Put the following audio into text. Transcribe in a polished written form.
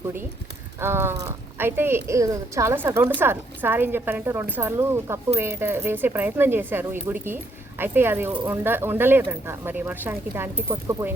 గుడి. అయితే చాలాసార్లు, 2 సార్లు సార్ ఏం చెప్పారంటే 2 సార్లు కప్పు వేసే ప్రయత్నం చేశారు ఈ గుడికి. అయితే అది ఉండలేదంట. మరి వర్షానికి దానికి కొట్టుకుపోయింది.